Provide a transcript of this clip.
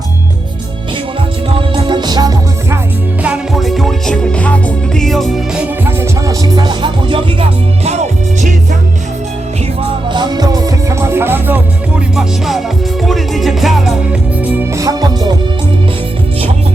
피곤한지 너는 잠깐 자고 그 사이 나는 몰래 요리책을 하고 드디어 오붓하게 저녁 식사를 하고. 여기가 바로 지상. 비와 바람도 세상과 사람도 우리 맛이 많아. 우린 이제 달라. 한 번 더.